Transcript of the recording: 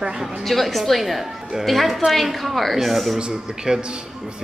Do you want to explain it? They had flying cars. Yeah, there was the kids with